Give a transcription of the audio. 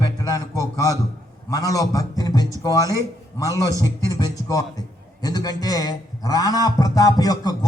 పెట్టడానికో కాదు. మనలో భక్తిని పెంచుకోవాలి, మనలో శక్తిని పెంచుకోవాలి. ఎందుకంటే రాణా ప్రతాప్ యొక్క